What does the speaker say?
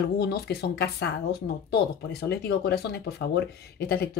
Algunos que son casados, no todos. Por eso les digo, corazones, por favor, estas lecturas.